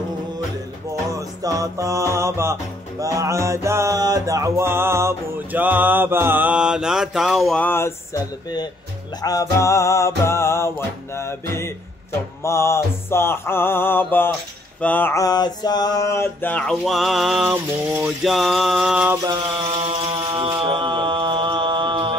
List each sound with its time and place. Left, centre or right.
1.1 s music: centre
9.2 s mantra: centre
11.1 s music: centre
12.4 s mantra: centre
19.2 s mantra: centre